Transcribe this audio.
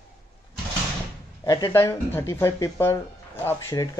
At a time 35 paper आप shred.